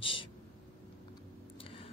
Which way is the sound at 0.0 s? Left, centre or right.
Centre.